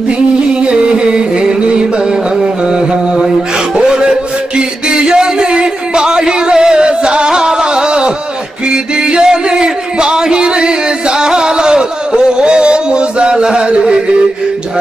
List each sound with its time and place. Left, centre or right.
0.6 s music: right
3.7 s a sound: right
7.2 s music: right